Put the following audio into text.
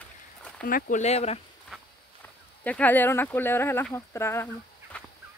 Una culebra. Ya que saliera una culebra se las mostráramos.